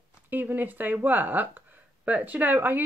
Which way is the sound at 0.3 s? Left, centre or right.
Right.